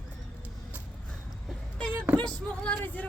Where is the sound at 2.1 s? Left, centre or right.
Left.